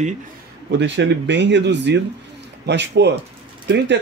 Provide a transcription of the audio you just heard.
Vou deixar ele bem reduzido. Mas, pô, 34.